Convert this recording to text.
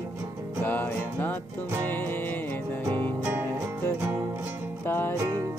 कायनात में नहीं है कहीं तारीफ।